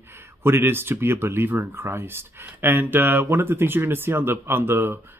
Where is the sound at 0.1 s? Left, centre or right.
Right.